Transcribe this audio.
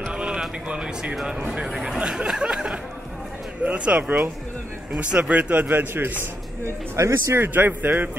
Alaman na natin kung ano yung sira ng ferry kanina. What's up, bro? Kumusta Berto Adventures? I miss your drive therapy.